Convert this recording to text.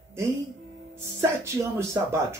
Em 7 anos sabáticos.